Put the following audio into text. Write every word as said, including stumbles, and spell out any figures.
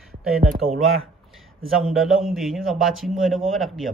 Đây là cầu loa. Dòng Denon thì những dòng ba chín mươi nó có cái đặc điểm.